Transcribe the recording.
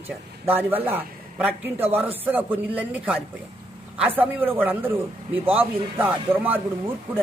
దానివల్ల ప్రక్కింట వరుసగా కొన్ని ఇళ్ళన్నీ కాలిపోయాయి. ఆ సమయంలో కూడా అందరూ మీ బాబు ఇంత దుర్మార్గుడు, మూర్ఖుడు.